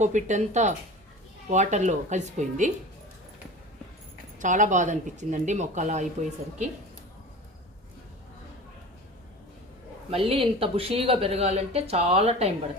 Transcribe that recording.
పిట్టంతా వాటర్లో కలిసిపోయింది. చాలా బాధ అనిపించిందండి మొక్క అలా అయిపోయేసరికి. మళ్ళీ ఇంత బుషీగా పెరగాలంటే చాలా టైం పడుతుంది.